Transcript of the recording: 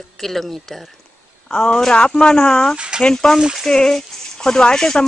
Kilometre. और आप मन ह हैंडपंप के खोदवाए के।